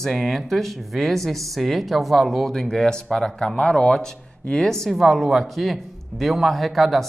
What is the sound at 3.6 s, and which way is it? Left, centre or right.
Speech, centre.